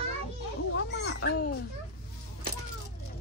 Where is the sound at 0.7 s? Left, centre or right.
Left.